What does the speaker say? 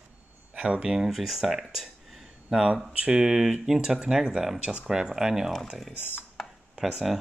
have been reset. Now to interconnect them, just grab any of these, press and